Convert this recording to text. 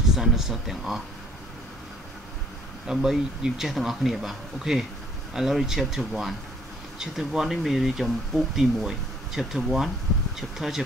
សិស្សានុសិស្សទាំងអស់ដើម្បីយើងចេះទាំងអស់គ្នាបាទ។ OK ឥឡូវ chapter 1 chapter 1នេះមានជំពូកទី1 chapter 1 chapter។